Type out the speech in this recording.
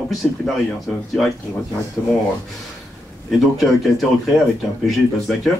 En plus, c'est le primary, hein, c'est direct, on va directement. Et donc, qui a été recréé avec un PG base backup.